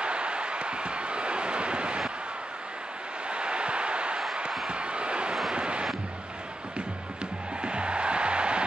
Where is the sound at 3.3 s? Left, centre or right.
Right.